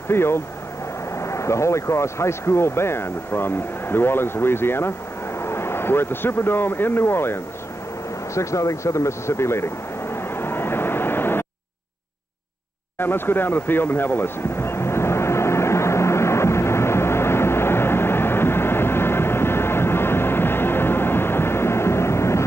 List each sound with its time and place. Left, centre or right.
0.1 s speech: left
8.4 s vehicle: left
13.0 s a sound: left